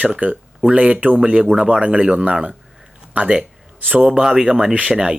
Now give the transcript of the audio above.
മനുഷ്യർക്ക് ഉള്ള ഏറ്റവും വലിയ ഗുണപാഠങ്ങളിലൊന്നാണ്. അതെ, സ്വാഭാവിക മനുഷ്യനായി.